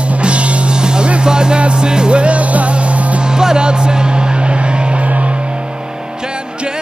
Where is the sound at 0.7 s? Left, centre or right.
Right.